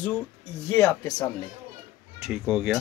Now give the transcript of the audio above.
ये आपके सामने। ठीक हो गया।